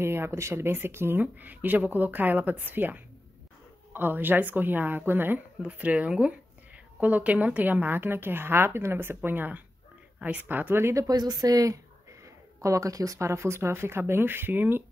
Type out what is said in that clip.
A água, deixar ele bem sequinho. E já vou colocar ela pra desfiar. Ó, já escorri a água, né, do frango. Coloquei, montei a máquina, que é rápido, né? Você põe a espátula ali, depois você coloca aqui os parafusos pra ela ficar bem firme.